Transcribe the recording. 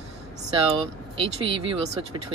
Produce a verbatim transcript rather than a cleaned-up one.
So H V E V will switch between.